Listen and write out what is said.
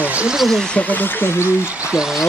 海野さん、坂本さん、古市さん、